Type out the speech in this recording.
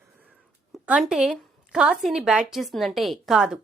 అంటే కాశీని బ్యాట్ చేస్తుందంటే కాదు.